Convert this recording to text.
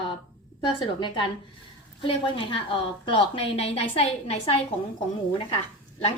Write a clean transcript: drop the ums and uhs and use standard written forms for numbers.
เพื่อสะดวกในการ เขาเรียกว่าไงฮะกรอกในไส้ของหมูนะคะหลัง